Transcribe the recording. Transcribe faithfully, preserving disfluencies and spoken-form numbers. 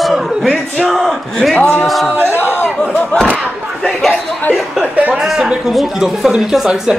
Mais tiens. Mais tiens. Je crois que c'est le seul mec au monde qui dans FIFA deux mille quinze a réussi à